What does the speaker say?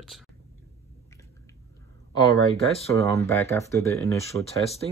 Alright guys, so I'm back after the initial testing.